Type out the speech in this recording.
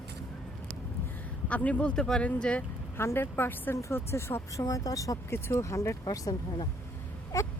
আপনি বলতে পারেন যে 100% হচ্ছে সব সময় তো আর সব কিছু 100% হয় না।